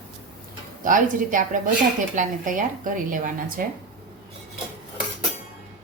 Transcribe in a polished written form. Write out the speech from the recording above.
તો આવી જ રીતે આપણે બધા થેપલાને તૈયાર કરી લેવાના છે.